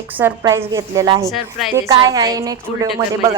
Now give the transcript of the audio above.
एक सरप्राईज घेतलेला आहे. ते काय आहे, नेक्स्ट व्हिडिओ मध्ये बघा.